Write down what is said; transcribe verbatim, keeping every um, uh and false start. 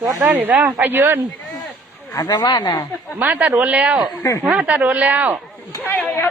สดเด้อนี่เด้อไปยืน อาตมาน่ะ มาตาโดนแล้ว มาตาโดนแล้ว